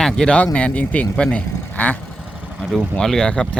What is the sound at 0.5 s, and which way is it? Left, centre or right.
Speech, left.